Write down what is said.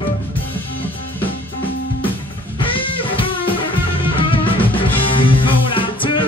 You go down to